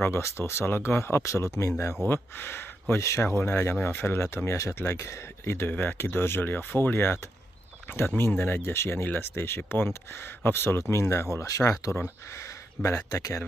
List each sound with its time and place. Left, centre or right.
0.0 s speech: left
2.0 s speech: left
3.8 s speech: left
4.5 s speech: left
5.4 s speech: left
12.4 s a sound: left
13.1 s speech: left